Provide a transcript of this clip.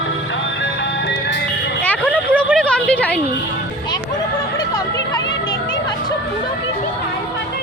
এখনো পুরোপুরি কমপ্লিট হয়নি। এখনো পুরোপুরি কমপ্লিট হয়নি। আর দেখতেই পাচ্ছ পুরো কিন্তু তাল পাতা।